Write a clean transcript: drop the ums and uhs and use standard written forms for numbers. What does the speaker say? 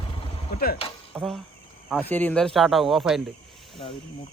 അതാ. ആ ശരി, എന്തായാലും സ്റ്റാർട്ടാവും. ഓഫ് ആയിട്ടുണ്ട്.